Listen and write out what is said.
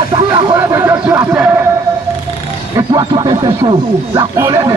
La colère de Dieu sur la terre. Et toi qui fais ces choses, la colère de